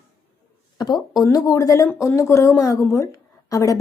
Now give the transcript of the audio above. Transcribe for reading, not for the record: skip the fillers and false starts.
അപ്പോൾ ഒന്ന് കൂടുതലും ഒന്ന് കുറവുമാകുമ്പോൾ അവിടെ.